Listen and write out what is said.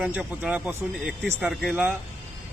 पुतळ्यापासून 31 तारखेला.